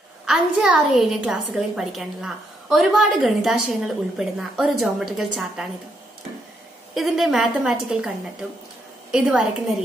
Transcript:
5, 6, 7 ക്ലാസ്സുകളിൽ പഠിക്കാനുള്ള ഒരുപാട് ഗണിതാശയങ്ങൾ ഉൾപ്പെടുന്ന ഒരു ജോമെട്രിക്കൽ ചാർട്ടാണിത്. ഇതിന്റെ മാത്തമാറ്റിക്കൽ കണ്ടന്റും ഇത് വരയ്ക്കുന്ന